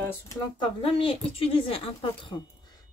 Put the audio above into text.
Sufella n ṭṭabla, mais utiliser un patron.